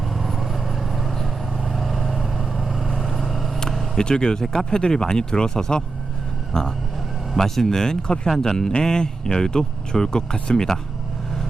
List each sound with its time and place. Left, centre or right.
0.1 s vehicle: centre
3.6 s vehicle: centre
4.0 s speech: centre